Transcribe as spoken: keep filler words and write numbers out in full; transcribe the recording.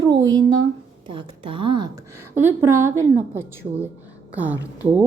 Отруйна. Так, так, ви правильно почули. Картопля.